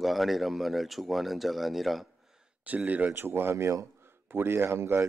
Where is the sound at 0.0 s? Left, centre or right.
Centre.